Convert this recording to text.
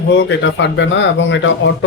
হোক এটা ফাটবে না এবং এটা অটো।